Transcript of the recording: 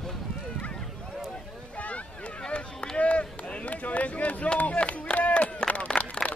Bien, Jesús, bien. Dale, Lucho, bien, Jesús. Jesús, bien.